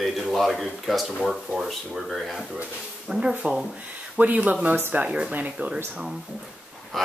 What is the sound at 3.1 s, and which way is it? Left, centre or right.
Speech, centre.